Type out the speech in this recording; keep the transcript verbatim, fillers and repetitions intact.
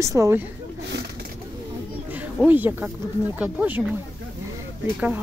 Вислали. Ой, яка клубника, боже мой. Яка.